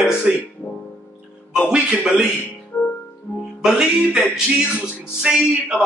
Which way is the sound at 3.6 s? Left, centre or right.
Centre.